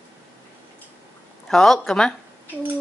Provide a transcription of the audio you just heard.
好，咁啊。